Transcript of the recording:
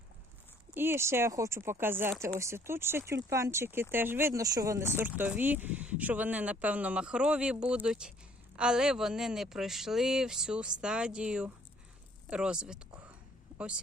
І ще я хочу показати ось тут ще тюльпанчики теж. Видно, що вони сортові, що вони, напевно, махрові будуть, але вони не пройшли всю стадію розвитку. Ось.